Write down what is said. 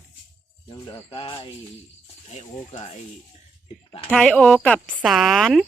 ยังเหลือก็ไอ้ไทโอกับไอ้13 ไทโอกับสาร